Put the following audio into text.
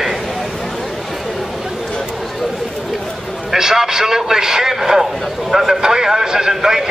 It's absolutely shameful that the Playhouse is invited.